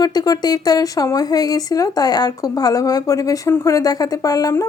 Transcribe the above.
করতে করতে ইফতারের সময় হয়ে গেছিলো, তাই আর খুব ভালোভাবে পরিবেশন করে দেখাতে পারলাম না।